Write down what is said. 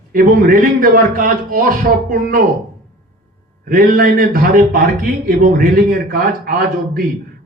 এবং রেলিং দেওয়ার কাজ অসম্পূর্ণ। রেল লাইনের ধারে পার্কিং এবং রেলিং এর কাজ আজ অবধি।